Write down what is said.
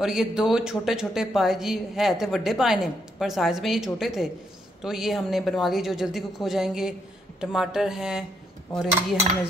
और ये दो छोटे छोटे पाए जी है थे, बड़े पाए ने पर साइज़ में ये छोटे थे, तो ये हमने बनवा लिए जो जल्दी कुक हो जाएंगे। टमाटर हैं और ये हमने।